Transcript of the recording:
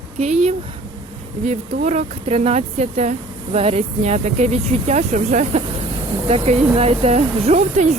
Київ, вівторок, 13 вересня. Таке відчуття, що вже такий, знаєте, жовтень.